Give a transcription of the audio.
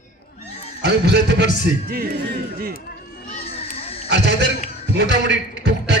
আমি বুঝাইতে পারছি? আর যাদের মোটামুটি টুকটাক।